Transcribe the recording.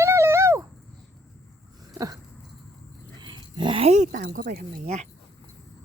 เร็ว เฮ้ย ตามเข้าไปทำไมอะ